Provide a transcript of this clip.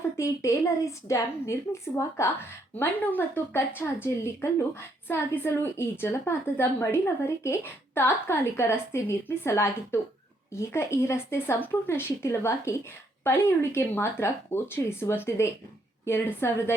ಟೇಲರೇಜ್ dam ನಿರ್ಮಿಸುವಾಗ ಮಣ್ಣು ಮತ್ತು ಕಚ್ಚಾ ಜಲ್ಲಿಕಲ್ಲು ಸಾಗಿಸಲು ಈ ಜಲಪಾತದ ಮಡಿಲವರೆಗೆ ತಾತ್ಕಾಲಿಕ ರಸ್ತೆ ನಿರ್ಮಿಸಲಾಗಿತ್ತು. ಈಗ ಈ ರಸ್ತೆ ಸಂಪೂರ್ಣ ಶಿಥಿಲವಾಗಿ ಪಳೆಯುಳಿಕೆ ಮಾತ್ರ ಗೋಚರಿಸುವಂತಿದೆ. 2000.